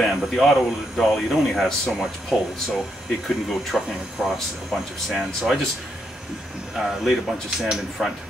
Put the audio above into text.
But the Autodolly, it only has so much pull, so it couldn't go trucking across a bunch of sand. So I just laid a bunch of sand in front.